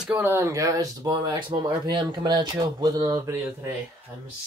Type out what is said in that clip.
What's going on, guys? It's the boy Maximum RPM coming at you with another video today. I'm